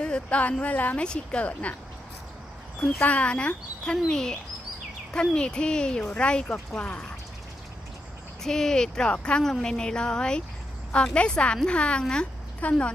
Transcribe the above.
คือตอนเวลาแม่ชีเกิดน่ะ คุณตานะท่านมีที่อยู่ไร่กว่าๆที่ตรอกข้างลงในร้อย ออกได้3 ทางนะถนน